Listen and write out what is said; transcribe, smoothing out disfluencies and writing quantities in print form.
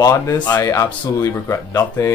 Botanist. I absolutely regret nothing.